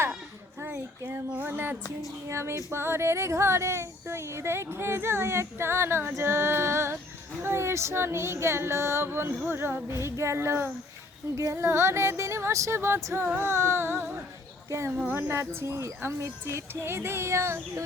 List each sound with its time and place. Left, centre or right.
0.6 s a child's voice: right
2.3 s female singing: right
9.5 s speech: right
10.0 s female singing: right